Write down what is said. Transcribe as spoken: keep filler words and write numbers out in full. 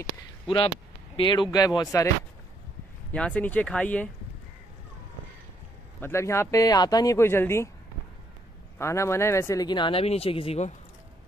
पूरा पेड़ उग गए बहुत सारे। यहाँ से नीचे खाई है, मतलब यहाँ पे आता नहीं कोई जल्दी, आना मना है वैसे, लेकिन आना भी नहीं चाहिए किसी को।